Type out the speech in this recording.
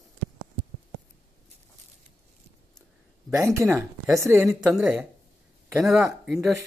ಬ್ಯಾಂಕಿನ ಹೆಸರು ಏನಿತ್ತಂದರೆ ಕೆನರಾ.